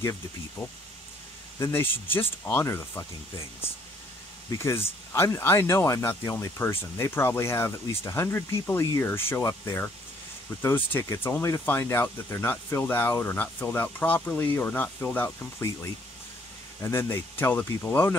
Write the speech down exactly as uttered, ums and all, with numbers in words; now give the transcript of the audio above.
Give to people, then they should just honor the fucking things. Because I'm, I know I'm not the only person. They probably have at least a hundred people a year show up there with those tickets only to find out that they're not filled out or not filled out properly or not filled out completely. And then they tell the people, oh no,